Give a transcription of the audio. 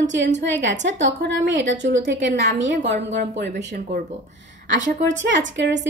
Change হয়ে গেছে তখন আমি এটা চুলো থেকে নামিয়ে গরম গরম পরিবেশন করব। আশা করছি আজকের রেসিপি।